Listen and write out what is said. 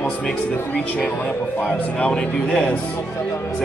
Almost makes it a 3-channel amplifier. So now when I do this,